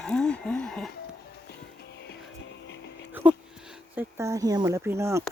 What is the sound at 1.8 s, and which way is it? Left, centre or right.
Music, left.